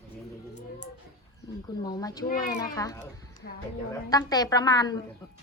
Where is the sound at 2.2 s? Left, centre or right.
Left.